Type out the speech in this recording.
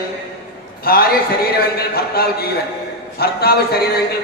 ഭാര്യ ശരീരമെങ്കിൽ ഭർത്താവ് ജീവൻ, ഭർത്താവ് ശരീരമെങ്കിൽ.